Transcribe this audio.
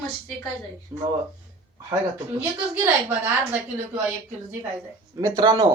म्हशीचे काय जाईल? नव हाय का तूप? एकच गिरायक बघा, अर्धा किलो किंवा 1 किलो जे काय जाईल. मित्रांनो.